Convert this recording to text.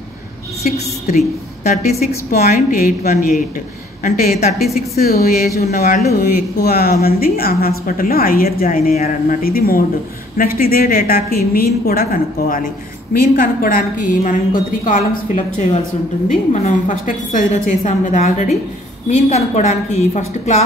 63, 36.818. అంటే 36 ఏజ్ ఉన్న వాళ్ళు ఎక్కువ మంది ఆ హాస్పిటల్లో ఆ ఇయర్ జాయిన్ అయ్యారనమాట. ఇది మోడ్. నెక్స్ట్ ఇదే డేటాకి మీన్ కూడా కనుక్కోవాలి. మీన్ కనుక్కోవడానికి మనం ఇంకో 3 columns fill up చేయవలసి ఉంటుంది. మనం ఫస్ట్ ఎక్సర్సైజ్లో చేసాం కదా ఆల్రెడీ. మీన్ కనుక్కోవడానికి ఫస్ట్ క్లాస్.